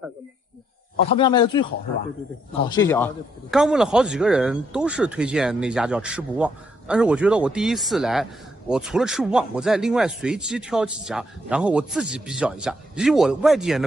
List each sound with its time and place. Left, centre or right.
1.1 s speech: centre
2.7 s speech: centre